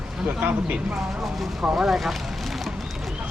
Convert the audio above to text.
ส่วน9 speed ของอะไรครับ?